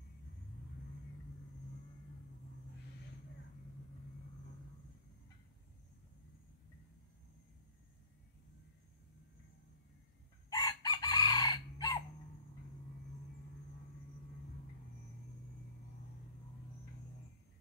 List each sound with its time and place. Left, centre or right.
10.5 s chicken: centre